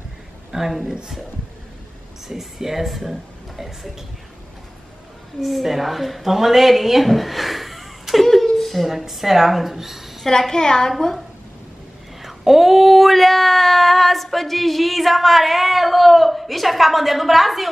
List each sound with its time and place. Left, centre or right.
0.5 s a woman's voice: centre
2.2 s speech: centre
5.4 s speech: centre
8.1 s a sound: centre
8.8 s speech: centre
10.5 s a woman's voice: left
12.2 s speech: centre